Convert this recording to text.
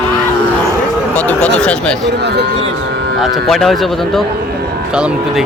কত কত শেষ ম্যাচ? আচ্ছা, কয়টা হয়েছে পর্যন্ত? চলো একটু দেখি।